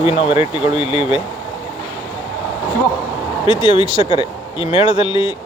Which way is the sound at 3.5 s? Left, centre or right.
Centre.